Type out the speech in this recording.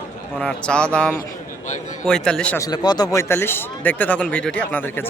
ওনার চা দাম 45, আসলে কত 45 দেখতে থাকুন ভিডিওটি আপনাদেরকে।